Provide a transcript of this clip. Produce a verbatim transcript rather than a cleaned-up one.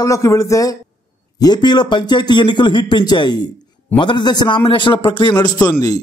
లోకి వెళితే ఏపీలో పంచాయతీ ఎన్నికలు హీట్ పెంచాయి. మొదటి దశ నామినేషన్ల ప్రక్రియ నడుస్తోంది.